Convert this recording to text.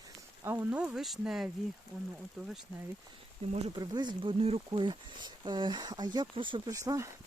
А воно вишневі. Воно, ото вишневі. Не можу приблизити, бо одною рукою. А я просто прийшла.